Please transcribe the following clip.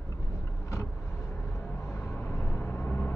(no speech)